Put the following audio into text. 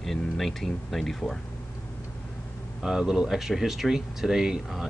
In 1994. A little extra history. Today,